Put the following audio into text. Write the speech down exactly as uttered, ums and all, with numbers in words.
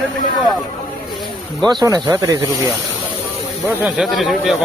બસો ને છત્રીસ રૂપિયા, બસો ને છત્રીસ રૂપિયા.